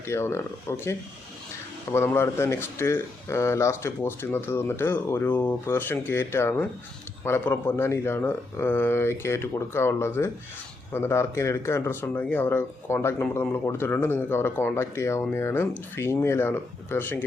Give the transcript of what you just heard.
ചെയ്യാവുന്നതാണ്. ഓക്കെ, അപ്പോൾ നമ്മൾ അടുത്ത next last post ഇന്നത്തെ വന്നിട്ട് ഒരു പേർഷ്യൻ കേറ്റാണ്. മലപ്പുറം പൊന്നാനിയിലാണ് കേറ്റ് കൊടുക്കാനുള്ളത്. വന്നിട്ട് ആർക്കെങ്കിലും എടുക്കാൻ ഇൻട്രസ്റ്റ് ഉണ്ടെങ്കിൽ അവരെ കോൺടാക്ട് നമ്പർ നമ്മൾ കൊടുത്തിട്ടുണ്ട്. നിങ്ങൾക്ക് അവരെ കോൺടാക്ട് ചെയ്യാവുന്നതാണ്. ഫീമെയിലാണ്, പേർഷ്യൻ.